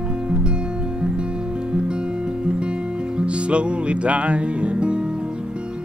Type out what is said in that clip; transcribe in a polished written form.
Slowly dying.